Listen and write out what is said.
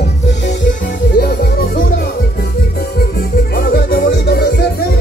Y la sabrosura. Para la gente bonita presente.